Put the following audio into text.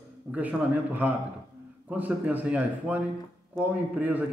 Um questionamento rápido. Quando você pensa em iPhone, qual empresa